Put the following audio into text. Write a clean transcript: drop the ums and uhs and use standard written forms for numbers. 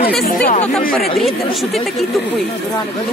Не стидно там перед рідними, що ти такий тупий.